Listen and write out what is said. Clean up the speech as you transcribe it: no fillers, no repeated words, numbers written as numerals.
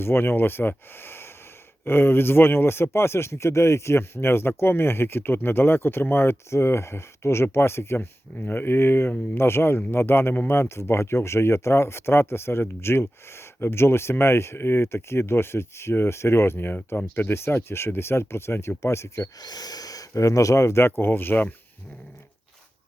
Віддзвонювалися пасічники деякі знайомі, які тут недалеко тримають теж пасіки. І, на жаль, на даний момент в багатьох вже є втрати серед бджіл, бджолосімей, і такі досить серйозні, там 50 і 60% пасіки. На жаль, в декого вже.